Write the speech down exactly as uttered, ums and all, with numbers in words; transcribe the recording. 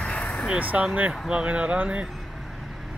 ये सामने बाग़ नारान है।